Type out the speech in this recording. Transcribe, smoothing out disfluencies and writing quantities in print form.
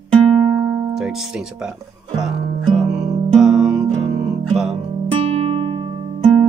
Third string sa pa. Pam, pam, pam, pam, pam.